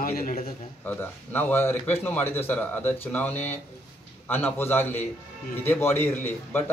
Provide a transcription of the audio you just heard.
ಹೌದಾ, ನಾವು ರಿಕ್ವೆಸ್ಟ್ನು ಮಾಡಿದ್ದೇವೆ ಸರ್, ಅದ ಚುನಾವಣೆ ಅನ್ಅಪೋಸ್ ಆಗಲಿ, ಇದೇ ಬಾಡಿ ಇರಲಿ, ಬಟ್.